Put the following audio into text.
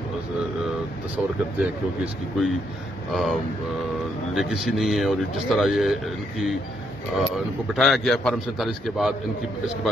तसव्वुर करते हैं, क्योंकि इसकी कोई लेगेसी नहीं है और जिस तरह ये इनको बिठाया गया फार्म 47 के बाद, इनकी इसके बाद।